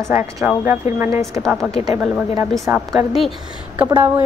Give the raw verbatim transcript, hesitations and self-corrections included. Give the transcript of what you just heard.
सा एक्स्ट्रा हो गया। फिर मैंने इसके पापा की टेबल वगैरह भी साफ़ कर दी, कपड़ा वो।